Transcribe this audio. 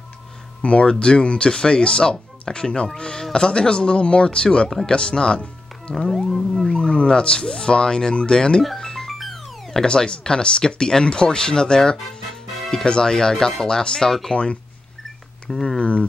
More doom to face. Oh, actually no. I thought there was a little more to it, but I guess not. That's fine and dandy. I guess I kind of skipped the end portion of there because I got the last star coin.